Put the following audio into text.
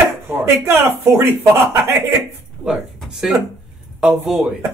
Car. It got a 45. Look, see? Avoid.